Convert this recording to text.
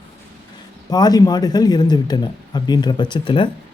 பாதி மாடுகள் இறந்து விட்டன அப்படின்ற பட்சத்தில்.